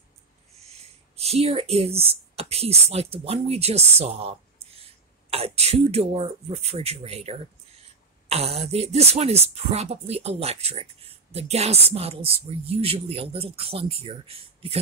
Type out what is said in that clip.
Here is a piece like the one we just saw, a two-door refrigerator. This one is probably electric. The gas models were usually a little clunkier because